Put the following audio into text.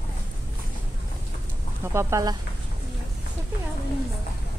Nggak apa-apa lah. Tapi ya.